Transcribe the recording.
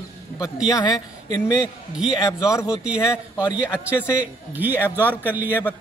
बत्तियां हैं इनमें घी एब्जॉर्ब होती है और ये अच्छे से घी एब्जॉर्ब कर ली है।